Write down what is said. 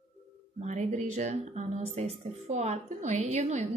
Mare grijă, anul ăsta este foarte... Nu, eu nu,